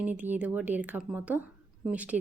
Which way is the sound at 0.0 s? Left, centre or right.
Centre.